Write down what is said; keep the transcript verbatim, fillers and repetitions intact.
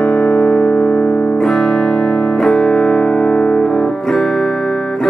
(no speech)